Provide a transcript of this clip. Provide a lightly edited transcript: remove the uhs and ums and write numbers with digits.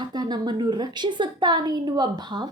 ಆತ ನಮ್ಮನ್ನು ರಕ್ಷಿಸುತ್ತಾನೆ ಎನ್ನುವ ಭಾವ.